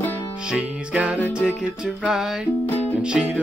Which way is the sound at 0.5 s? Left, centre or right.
Centre.